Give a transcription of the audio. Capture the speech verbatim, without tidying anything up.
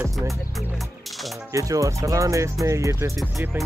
इसमें ये जो अरसलान है, इसने ये ड्रेस इसलिए पहनी।